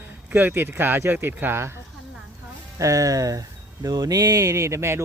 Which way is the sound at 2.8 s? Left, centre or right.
Right.